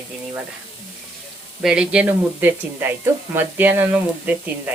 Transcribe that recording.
ಇದ್ದೀನಿ ಇವಾಗ. ಬೆಳಿಗ್ಗೆನೂ ಮುದ್ದೆ ತಿಂದಾಯಿತು, ಮಧ್ಯಾಹ್ನನೂ ಮುದ್ದೆ ತಿಂದಾಯ್ತು.